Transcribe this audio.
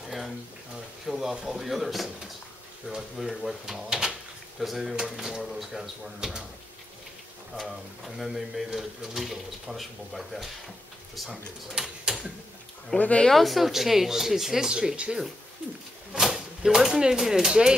And killed off all the other Essenes. They like literally wiped them all out because they didn't want any more of those guys running around. And then they made it illegal, it was punishable by death, the Sungaze. Well, they also changed his history too. It wasn't even a J.